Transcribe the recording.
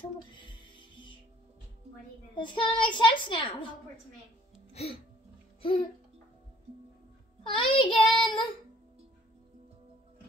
What are you gonna This kind of makes sense now. Teleport to me. Hi again.